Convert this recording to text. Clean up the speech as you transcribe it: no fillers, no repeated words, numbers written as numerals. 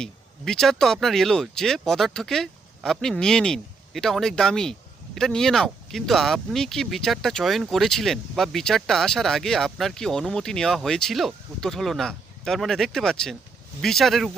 বিচার তো আপনার এলো যে পদার্থকে আপনি নিয়ে নিন, এটা অনেক দামি, এটা নিয়ে নাও, কিন্তু আপনি কি বিচারটা চয়ন করেছিলেন বা বিচারটা আসার আগে আপনার কি অনুমতি নেওয়া হয়েছিল? উত্তর হলো না। তার মানে দেখতে পাচ্ছেন বিচারের উপর।